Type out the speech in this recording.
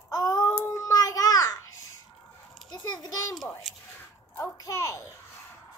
Oh my gosh. This is the Game Boy. Okay.